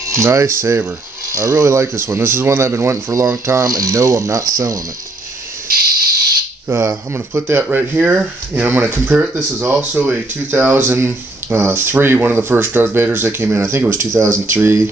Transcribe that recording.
Nice saber. I really like this one. This is one that I've been wanting for a long time, and no, I'm not selling it. I'm going to put that right here, and I'm going to compare it. This is also a 2003, one of the first Darth Vaders that came in. I think it was 2003.